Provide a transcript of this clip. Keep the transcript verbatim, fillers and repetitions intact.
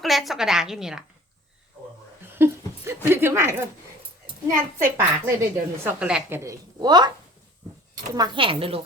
โกแลตช็อกโกแลตอยู่นี่ล่ะ ซื้อขึ้นมาก็ ยัดใส่ปากเลยเด้อเดี๋ยวนี้ช็อกโกแลตกันเลยโว้ย กูมักแห้งเลยลูก.